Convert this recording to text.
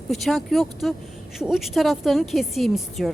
Bıçak yoktu. Şu uç taraflarını keseyim istiyorum.